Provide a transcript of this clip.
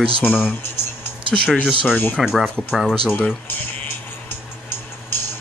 I just want to just show you just like what kind of graphical prowess it'll do.